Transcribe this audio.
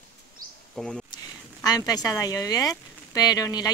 Como no. Ha empezado a llover, pero ni la